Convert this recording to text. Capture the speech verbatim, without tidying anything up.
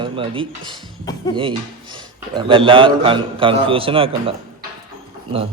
മതി. ഏയ്, വല്ല കൺഫ്യൂഷൻ ആക്കണ്ട. ആ.